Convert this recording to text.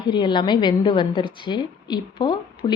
காய்கறி எல்லாமே வெந்து வந்துருச்சு. இப்போது புளி.